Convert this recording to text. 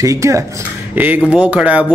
ठीक है, एक वो खड़ा है।